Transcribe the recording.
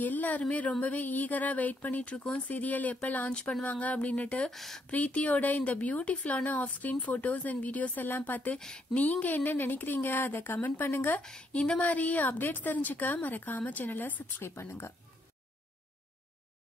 எல்லாருமே ரொம்பவே ஈகரா வெயிட் பண்ணிட்டு இருக்கோம், சீரியல் எப்ப லான்ச் பண்ணுவாங்க அப்படின்னுட்டு. பிரீத்தியோட இந்த பியூட்டிஃபுல்லான off screen photos and videos எல்லாம் பார்த்து நீங்க என்ன நினைக்கிறீங்க அதை கமெண்ட் பண்ணுங்க. இந்த மாதிரி அப்டேட்ஸ் தெரிஞ்சுக்க மறக்காம சேனலை சப்ஸ்கிரைப் பண்ணுங்க.